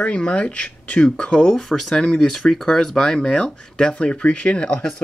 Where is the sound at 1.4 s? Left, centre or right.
Centre.